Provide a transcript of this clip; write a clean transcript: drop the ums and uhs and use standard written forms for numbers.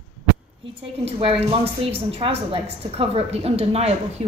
He'd taken to wearing long sleeves and trouser legs to cover up the undeniable hue.